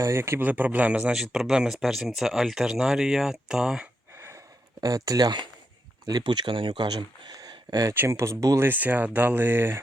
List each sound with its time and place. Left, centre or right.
0.0 s speech: right
0.4 s speech: right
1.1 s speech: centre
4.1 s a sound: right
4.8 s speech: right
7.9 s speech: right
8.5 s speech: right